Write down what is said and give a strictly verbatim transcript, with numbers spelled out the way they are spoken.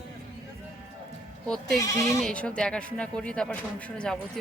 প্রত্যেক দিন এইসব দেখাশোনা করি, তারপর সংসারে যাবতীয়।